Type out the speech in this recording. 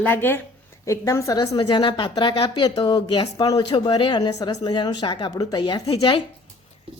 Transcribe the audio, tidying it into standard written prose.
લાગે. એકદમ સરસ મજાના પાતરા કાપીએ તો ગેસ પણ ઓછો બરે અને સરસ મજાનું શાક આપણું તૈયાર થઈ જાય.